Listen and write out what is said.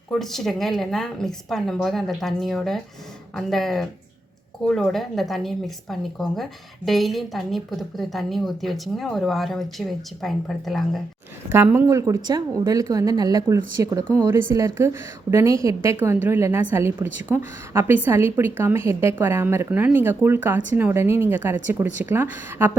குடிச்சிடுங்க. இல்லைன்னா மிக்ஸ் பண்ணும்போது அந்த தண்ணியோட அந்த கூழோட அந்த தண்ணியை மிக்ஸ் பண்ணிக்கோங்க. டெய்லியும் தண்ணி புது புது தண்ணி ஊற்றி வச்சிங்கன்னா ஒரு வாரம் வச்சு வச்சு பயன்படுத்தலாங்க. கம்மங்கூழ் குடித்தா உடலுக்கு வந்து நல்ல குளிர்ச்சியை கொடுக்கும். ஒரு சிலருக்கு உடனே ஹெட்டேக் வந்துடும், இல்லைன்னா சளி பிடிச்சிக்கும். அப்படி சளி பிடிக்காமல் ஹெட்டேக் வராமல் இருக்கணும்னா நீங்கள் கூழ் காய்ச்சின உடனே நீங்கள் கரைச்சி குடிச்சிக்கலாம். அப்போ.